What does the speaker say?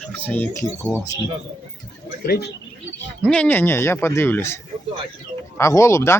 Це який класний. Ні, я подивлюсь. А голуб, да?